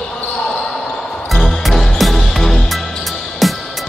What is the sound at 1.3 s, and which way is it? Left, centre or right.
Music, centre.